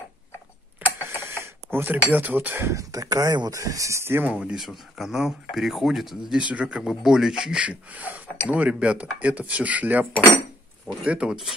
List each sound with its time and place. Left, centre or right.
0.8 s mechanisms: right
1.3 s speech: right
2.7 s speech: right
4.3 s speech: centre
4.6 s speech: centre
6.3 s speech: centre
6.8 s speech: centre; by 10.0 s right
11.1 s speech: centre